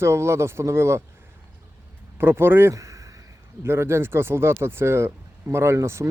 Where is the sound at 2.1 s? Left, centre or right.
Right.